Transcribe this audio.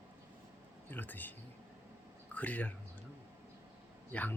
이렇듯이 글이라는 거는.